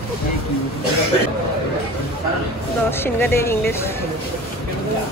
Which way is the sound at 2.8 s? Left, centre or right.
Centre.